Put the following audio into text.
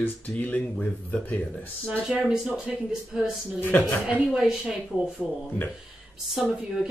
Is dealing with the pianist. Now, Jeremy's not taking this personally in any way, shape or form. No. Some of you are